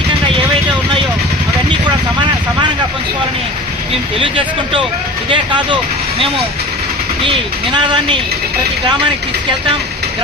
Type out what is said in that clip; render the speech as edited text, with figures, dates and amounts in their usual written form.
ఏవైతే ఉన్నాయో అవన్నీ కూడా సమానంగా పంచుకోవాలని మేము తెలియజేసుకుంటూ, ఇదే కాదు, మేము ఈ నినాదాన్ని ప్రతి గ్రామానికి తీసుకెళ్తాం.